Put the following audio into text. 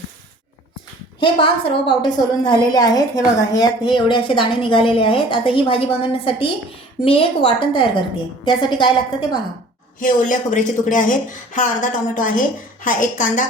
हे पहा, सर्व पावटे सोलून झालेले आहेत. हे बघा, हे एवढे असे दाणे निघालेले आहेत. आता ही भाजी बनवण्यासाठी मी एक वाटण तयार करते. त्यासाठी काय लागतं ते पहा. हे ओल्या खोबऱ्याचे तुकडे आहेत, हा अर्धा टोमॅटो आहे, हा एक कांदा.